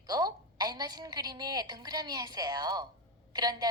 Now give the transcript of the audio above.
알맞은 그림에 동그라미 하세요. 그런